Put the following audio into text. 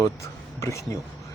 От брехню.